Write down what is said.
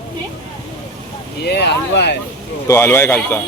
ये हलवा है. तो हलवा आहे खालचा.